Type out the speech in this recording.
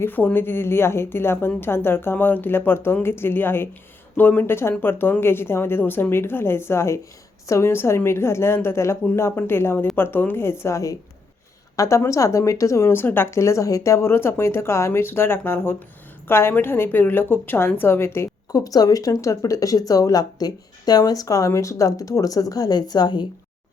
फोडणी दिलेली आहे. तिला आपण छान तडका मारून तिला परतवून घेतलेली आहे. 2 मिनटं छान परतवून घ्यायची. त्यामध्ये थोडंसं मीठ घालायचं आहे. चवीनुसार मीठ घातल्यानंतर त्याला पुन्हा आपण तेलामध्ये परतवून घ्यायचं आहे. आता आपण साधं मीठ तर चवीनुसार टाकलेलंच आहे, त्याबरोबरच आपण इथे काळा मीठसुद्धा टाकणार आहोत. काळ्या मिठाने पेरूला खूप छान चव येते, खूप चविष्ट आणि चटपटीत अशी चव लागते. त्यामुळेच काळा मीठसुद्धा अगदी थोडंसंच घालायचं आहे.